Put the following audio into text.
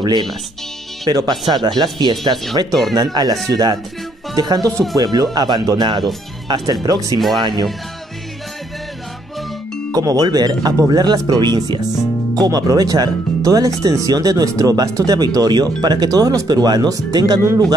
Problemas. Pero pasadas las fiestas retornan a la ciudad, dejando su pueblo abandonado hasta el próximo año. Cómo volver a poblar las provincias. Cómo aprovechar toda la extensión de nuestro vasto territorio para que todos los peruanos tengan un lugar.